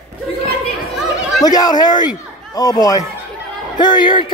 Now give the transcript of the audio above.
Look out, Harry. Oh, boy. Harry, here it comes.